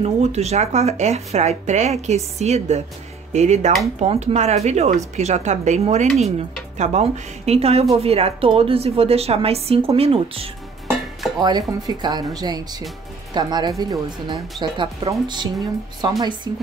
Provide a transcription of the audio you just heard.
Minutos, já com a airfry pré-aquecida, ele dá um ponto maravilhoso, porque já tá bem moreninho, tá bom? Então eu vou virar todos e vou deixar mais 5 minutos. Olha como ficaram, gente. Tá maravilhoso, né? Já tá prontinho, só mais 5